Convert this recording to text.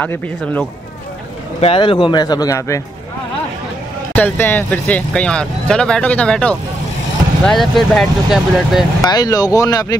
आगे पीछे सब लोग पैदल घूम रहे हैं सब लोग यहाँ पे। चलते हैं फिर से कहीं और। चलो बैठो, कितना बैठो। गाइस फिर बैठ चुके हैं बुलेट पे। भाई लोगों ने अपनी।